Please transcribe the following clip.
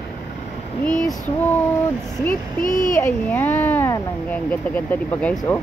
Eastwood City. Ayan. Ang ganda-ganda, di ba guys? Oh.